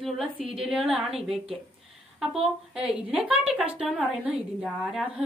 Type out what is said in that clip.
സീരിയലുകളാണ് ഇവയ്ക്ക്. അപ്പോൾ ഇതിനെക്കാട്ടി കഷ്ടം എന്ന് പറയുന്നത് ഇതിന്റെ ആരാധകർ.